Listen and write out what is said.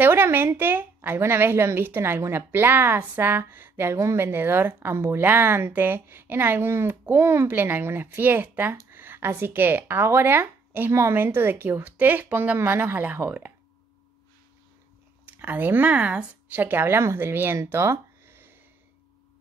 Seguramente alguna vez lo han visto en alguna plaza, de algún vendedor ambulante, en algún cumple, en alguna fiesta. Así que ahora es momento de que ustedes pongan manos a las obras. Además, ya que hablamos del viento,